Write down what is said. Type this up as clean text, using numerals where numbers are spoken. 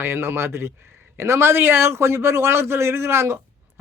என்ன மாதிரி யாரும் கொஞ்சம் பேர் உலகத்தில் இருக்கிறாங்க.